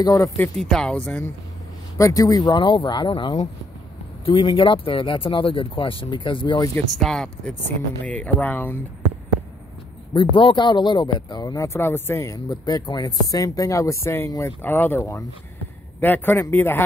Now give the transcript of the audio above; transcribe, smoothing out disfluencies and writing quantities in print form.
Go to 50,000. But do we run over? I don't know. Do we even get up there? That's another good question because we always get stopped, it's seemingly around. We broke out a little bit, though, and that's what I was saying with Bitcoin. It's the same thing I was saying with our other one. That couldn't be the